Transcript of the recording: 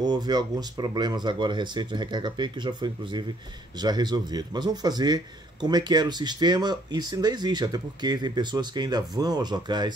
Houve alguns problemas agora recentes na RecargaPay que já foi inclusive já resolvido. Mas vamos fazer como é que era o sistema, isso ainda existe, até porque tem pessoas que ainda vão aos locais.